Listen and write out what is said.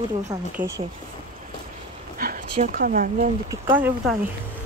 우산을 개시했어. 지각하면 안 되는데 비까지 오다니.